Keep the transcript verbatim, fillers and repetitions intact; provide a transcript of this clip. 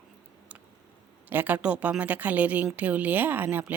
एका टोपामध्ये खाली रिंग ठेवली आहे आणि आपल्या.